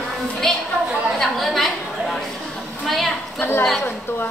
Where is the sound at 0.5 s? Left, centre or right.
Centre.